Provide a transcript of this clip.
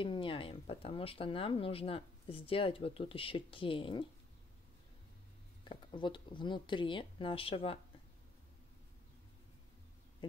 Затемняем, потому что нам нужно сделать вот тут еще тень, как вот внутри нашего.